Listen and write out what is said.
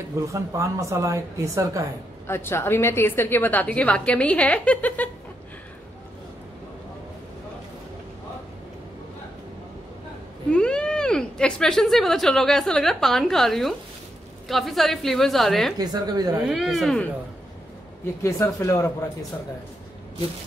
गुलकंद पान मसाला है, केसर का है। अच्छा, अभी मैं टेस्ट करके बताती हूँ कि वाकई में ही है। एक्सप्रेशन से पता चल रहा होगा, ऐसा लग रहा है पान खा रही हूँ। काफी सारे फ्लेवर्स आ रहे हैं। केसर का भी जरा है, केसर फ्लेवर, ये केसर फ्लेवर है, पूरा केसर का है। ये।